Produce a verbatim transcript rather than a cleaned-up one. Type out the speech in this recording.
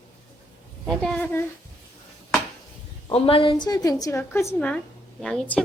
짜잔. 엄마는 제일 등치가 크지만 양이 최고.